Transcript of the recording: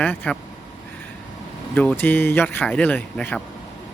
ครับ ดูที่ยอดขายได้เลยนะครับ